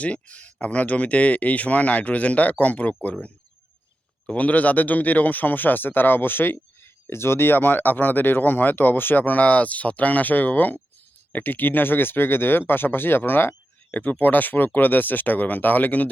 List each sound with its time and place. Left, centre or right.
0.0 s speech: left
4.4 s speech: left
14.0 s speech: left